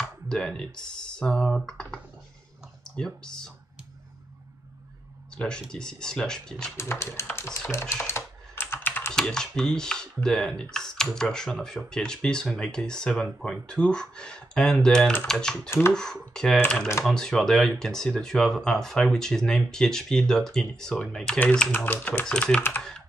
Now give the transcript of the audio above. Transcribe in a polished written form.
Then it's yep, slash etc slash php, okay, slash php, then it's the version of your PHP, so in my case 7.2, and then Apache 2, okay, and then once you are there, you can see that you have a file which is named php.ini. So in my case, in order to access it,